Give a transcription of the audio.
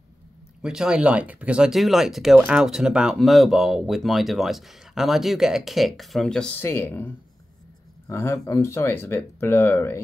Which I like, because I do like to go out and about mobile with my device, and I do get a kick from just seeing. I'm sorry it's a bit blurry.